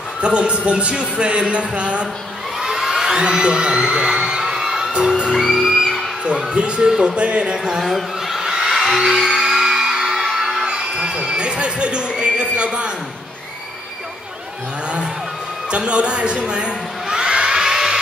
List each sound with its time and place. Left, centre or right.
0.2 s speech: right
2.7 s whoop: centre
4.9 s speech: right
5.6 s music: centre
6.2 s speech: right
6.9 s music: centre
7.2 s speech: right
7.5 s music: centre
7.8 s a sound: centre
8.9 s music: centre
10.6 s speech: right
15.7 s crowd: right; by 17.9 s centre